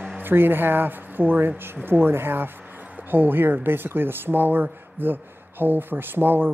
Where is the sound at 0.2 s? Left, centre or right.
Right.